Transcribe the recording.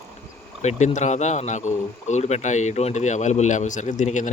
పెట్టిన తర్వాత నాకు పొదుగుడు పెట్ట ఎటువంటిది అవైలబుల్ లేకపోయేసరికి దీని కింద.